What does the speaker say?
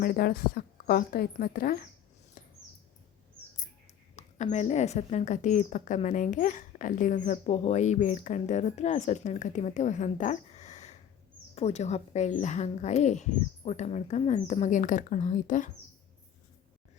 ಮಾಡಿದಾಳೆ, ಸಖತ್ತಾಯ್ತು ಮಾತ್ರ. ಆಮೇಲೆ ಸತ್ಯನಾರಾಯಣ ಕತೆ ಪಕ್ಕ ಮನೆಗೆ, ಅಲ್ಲಿ ಒಂದು ಸ್ವಲ್ಪ ಹೋಗಿ ಬೇಡ್ಕೊಂಡವ್ರ ಹತ್ರ ಸತ್ಯನಾರಾಯಣ ಕತೆ ಮತ್ತು ವಸಂತ ಪೂಜೆ ಹಬ್ಬ ಎಲ್ಲ ಹಂಗಾಗಿ ಊಟ ಮಾಡ್ಕೊಂಬಂತು ಮಗನ ಕರ್ಕೊಂಡು ಹೋಯ್ತೆ.